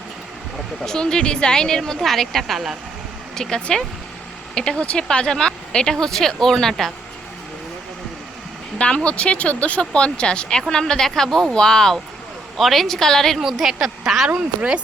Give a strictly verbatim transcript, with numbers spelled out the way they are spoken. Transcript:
আরেকটা কালার। সুন্দরী ডিজাইনের মধ্যে আরেকটা কালার, ঠিক আছে। এটা হচ্ছে পাজামা, এটা হচ্ছে ওড়নাটা। দাম হচ্ছে চোদ্দোশো পঞ্চাশ। এখন আমরা দেখাবো, ওয়াও, অরেঞ্জ কালারের মধ্যে একটা দারুণ ড্রেস।